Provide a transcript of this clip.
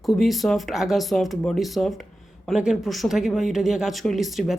খুবই সফট, আগা soft, body soft. অনেকের প্রশ্ন থাকে ভাই এটা দিয়ে কাজ করলে স্ত্রী।